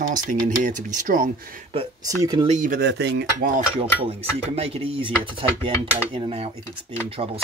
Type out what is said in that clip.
Casting in here to be strong, but so you can lever the thing whilst you're pulling, so you can make it easier to take the end plate in and out if it's being troublesome.